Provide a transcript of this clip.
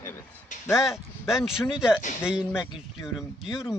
Evet. Ve ben şunu da değinmek istiyorum. Diyorum.